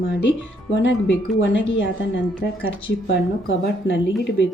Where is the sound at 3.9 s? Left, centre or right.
Left.